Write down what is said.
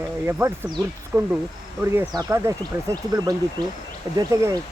Efforts ಗುರುತಿಸ್ಕೊಂಡು ಅವರಿಗೆ ಸಾಕಾದಷ್ಟು ಪ್ರಶಸ್ತಿಗಳು ಬಂದಿತ್ತು. ಜೊತೆಗೆ.